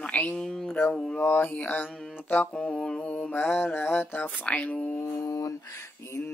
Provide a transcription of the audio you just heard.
عند الله أن تقولوا ما لا تفعلون.